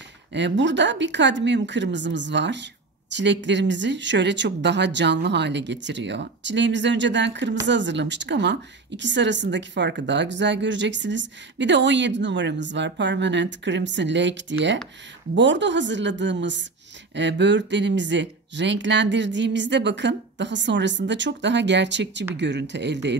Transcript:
Burada bir kadmiyum kırmızımız var. Çileklerimizi şöyle çok daha canlı hale getiriyor. Çileğimizi önceden kırmızı hazırlamıştık ama ikisi arasındaki farkı daha güzel göreceksiniz. Bir de 17 numaramız var. Permanent Crimson Lake diye. Bordo hazırladığımız böğürtlenimizi renklendirdiğimizde bakın daha sonrasında çok daha gerçekçi bir görüntü elde